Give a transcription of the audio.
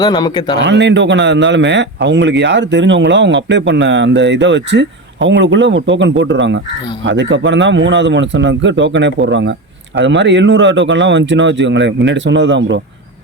தான் நமக்கே தராங்க. ஆன்லைன் டோக்கனாக இருந்தாலுமே அவங்களுக்கு யார் தெரிஞ்சவங்களோ அவங்க அப்ளை பண்ண அந்த இதை வச்சு அவங்களுக்குள்ள டோக்கன் போட்டுடுறாங்க. அதுக்கப்புறம் தான் மூணாவது மனுஷனுக்கு டோக்கனே போடுறாங்க. அது மாதிரி 700 ரூவா டோக்கன்லாம் வந்துச்சுன்னா வச்சுக்கோங்களேன், முன்னாடி சொன்னது தான் ப்ரோ.